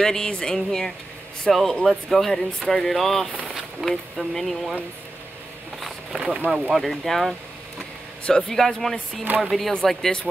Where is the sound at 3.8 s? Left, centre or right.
Centre.